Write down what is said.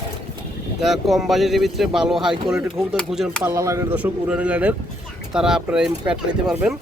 যারা কম বাজেটের ভিতরে ভালো হাই কোয়ালিটির কবুতর খুঁজেন পাল্লা লাইনের দর্শক, উড়ানি লাইনের, তারা আপনারা এই প্যাট নিতে পারবেন।